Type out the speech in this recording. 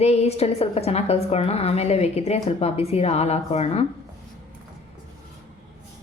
ಇದೇ ಈಸ್ಟಲ್ಲಿ ಸ್ವಲ್ಪ ಚೆನ್ನಾಗಿ ಕಲಿಸ್ಕೊಳ್ಳೋಣ. ಆಮೇಲೆ ಬೇಕಿದ್ದರೆ ಸ್ವಲ್ಪ ಬಿಸಿರ ಹಾಲು ಹಾಕೊಳ್ಳೋಣ.